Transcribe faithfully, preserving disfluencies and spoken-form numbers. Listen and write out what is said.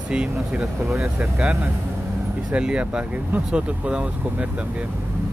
Vecinos y las colonias cercanas y salía para que nosotros podamos comer también.